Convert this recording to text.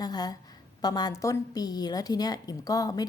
นะคะ ประมาณต้นปีแล้วทีเนี้ยอิ่มก็ไม่